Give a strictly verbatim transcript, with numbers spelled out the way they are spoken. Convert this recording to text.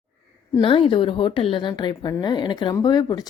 நான் இதை ஒரு ஹோட்டலில் தான் ட்ரை பண்ணேன். எனக்கு ரொம்பவே பிடிச்சி.